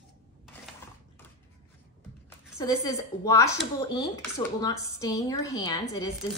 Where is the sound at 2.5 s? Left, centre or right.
Centre.